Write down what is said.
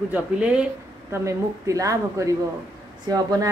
ଜପିଲେ ତମେ ମୁକ୍ତି ଲାଭ କରିବ। ସେ ଅବନା।